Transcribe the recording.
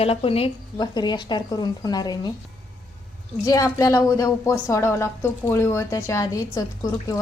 त्याला पण एक भाकरी एक्स्ट्रा करून ठेवणार आहे मी. जे आपल्याला उद्या उपवास सोडावा लागतो पोळी व त्याच्या आधी चतकूर किंवा.